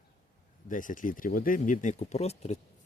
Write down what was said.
10 літрів води, мідний купорос.